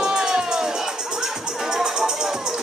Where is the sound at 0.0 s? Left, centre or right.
Centre.